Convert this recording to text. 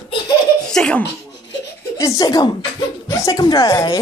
Shake 'em. Shake 'em. Shake 'em dry.